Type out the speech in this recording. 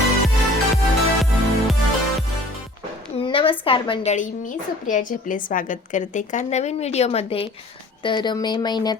नमस्कार मंडळी, मी सुप्रिया झेपले स्वागत करते का नवीन व्हिडिओमध्ये. तर मे महिन्यात.